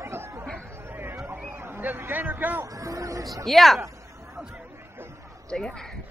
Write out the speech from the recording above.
Does the gainer count? Yeah. Take it.